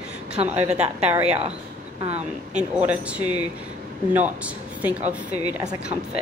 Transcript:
Come over that barrier in order to not think of food as a comfort.